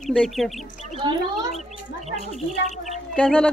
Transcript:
देखिए कैसा लग।